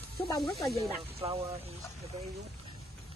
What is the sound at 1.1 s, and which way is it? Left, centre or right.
Speech, centre.